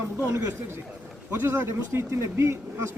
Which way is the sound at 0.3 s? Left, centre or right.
Right.